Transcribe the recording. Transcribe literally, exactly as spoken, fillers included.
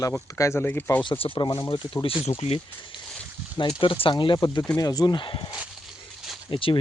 फक्त काय झालं आहे की पावसाच्या प्रमाणामुळे ते थोडीशी झुकली, नाहीतर चांगल्या पद्धतीने अजून याची.